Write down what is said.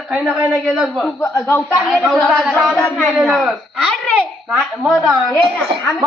काही ना काही ना गेलंस बघ. तू गवतात गेले. गवतात गेलेलंस. आड रे. नाही, मग ना. ये ना, आम्ही.